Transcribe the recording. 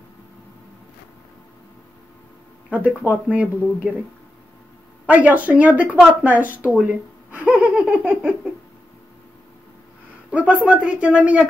Адекватные блогеры. А я что, неадекватная, что ли? Вы посмотрите на меня.